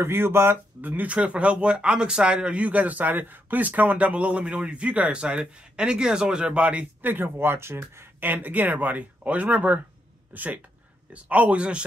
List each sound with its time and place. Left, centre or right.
0.0 s speech: right
0.7 s speech: right
7.0 s speech: right
8.3 s speech: right